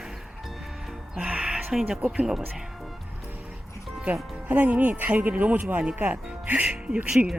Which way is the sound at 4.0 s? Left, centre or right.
Right.